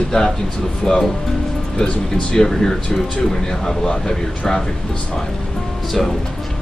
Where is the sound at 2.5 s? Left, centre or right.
Centre.